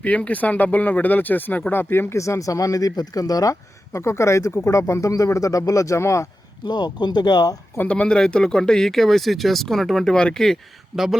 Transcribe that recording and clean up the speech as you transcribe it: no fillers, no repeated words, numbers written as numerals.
PM Kisan డబ్బులను విడుదల చేసినా కూడా పిఎం కిసాన్ సమ్మాన్ నిధి పథకం ద్వారా ఒక్కొక్క రైతుకు కూడా 19వ విడత డబ్బుల జమలో కొంతమంది రైతులకు అంటే ఈకేవైసీ చేసుకున్నటువంటి వారికి డబ్బులు.